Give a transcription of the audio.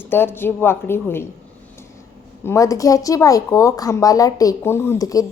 तर जीभ वाकडी होईल. मदग्याची बायको खांबाला टेकून हुंदके.